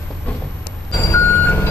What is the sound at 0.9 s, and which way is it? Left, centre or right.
Reversing beeps, left.